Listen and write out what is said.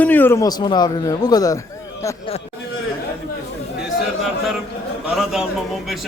Kınıyorum Osman abimi. Bu kadar. Keser tartarım. Para da almam 15.